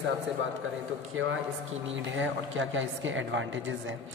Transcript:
हिसाब से बात करें तो क्या इसकी नीड है और क्या क्या इसके एडवांटेजेस हैं।